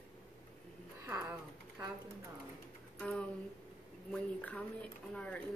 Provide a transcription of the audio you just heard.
How? How do you know? When you comment on our, you